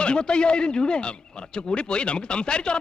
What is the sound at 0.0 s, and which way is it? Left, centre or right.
A man's voice, left.